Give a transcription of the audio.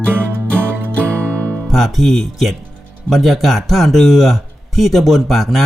ภาพที่ 7 บรรยากาศท่าเรือที่ตำบลปากน